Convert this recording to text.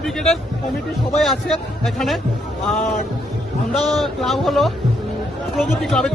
ব্রিগেডের কমিটি সবাই আছে এখানে। আর আমরা ক্লাব হলো প্রগতি ক্লাবের।